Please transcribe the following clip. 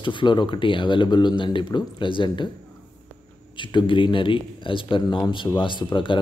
First floor ఒకటి available ఉందండి ఇప్పుడు ప్రజెంట్. చుట్టూ greenery, as per norms వాస్తు ప్రకారం.